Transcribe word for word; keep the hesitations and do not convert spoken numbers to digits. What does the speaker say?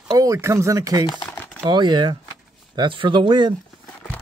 Oh, it comes in a case. Oh, yeah. That's for the win.